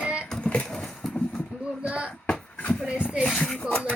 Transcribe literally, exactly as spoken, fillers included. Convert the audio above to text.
Burada PlayStation kolları.